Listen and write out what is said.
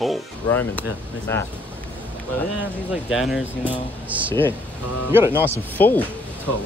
Roman. Yeah, nice Matt. But yeah, these like Danners, you know. Sick. You got it nice and full.